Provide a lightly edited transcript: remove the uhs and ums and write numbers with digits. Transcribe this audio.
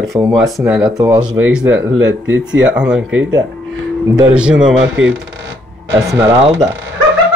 Filmuosime Lietuvos žvaigždę Leticiją Anankaitę, dar žinoma kaip Esmeralda.